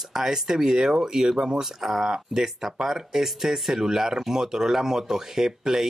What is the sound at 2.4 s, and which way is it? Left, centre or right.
Speech, centre.